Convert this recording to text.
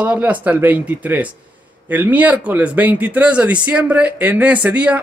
Darle hasta el 23. El miércoles 23 de diciembre, en ese día,